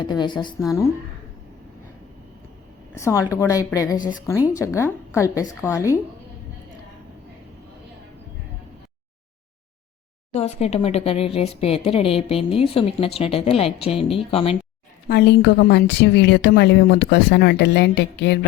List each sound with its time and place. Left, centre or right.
0.0 s a woman's voice: centre
2.9 s a woman's voice: centre
10.3 s a woman's voice: left
15.0 s a woman's voice: left